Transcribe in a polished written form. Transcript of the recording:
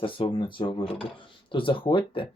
Стосовно цього виробу, то заходьте.